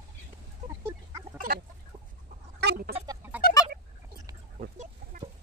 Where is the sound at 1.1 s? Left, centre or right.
Right.